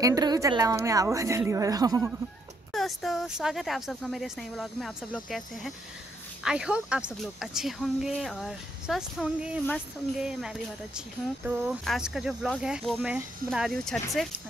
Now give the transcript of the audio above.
Interview चल रहा है मम्मी, आपको जल्दी बताओ। दोस्तों स्वागत है आप सबका मेरे इस नए व्लॉग में। आप सब लोग कैसे हैं? I hope आप सब लोग अच्छे होंगे और स्वस्थ होंगे, मस्त होंगे। मैं भी बहुत अच्छी हूँ। तो आज का जो व्लॉग है वो मैं बना रही हूँ छत से।